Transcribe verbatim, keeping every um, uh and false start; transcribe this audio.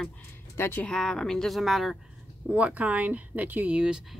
that you have. I mean, it doesn't matter what kind that you use.